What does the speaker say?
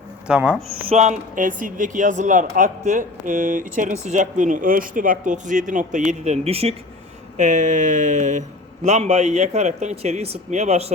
Tamam. Şu an LCD'deki yazılar aktı. İçerinin sıcaklığını ölçtü. Baktı 37.7'den düşük. Lambayı yakaraktan içeriği ısıtmaya başladı.